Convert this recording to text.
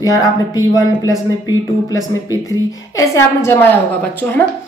यहाँ आपने P1 plus में P2 plus में P3 ऐसे आपने जमाया होगा बच्चों, है ना।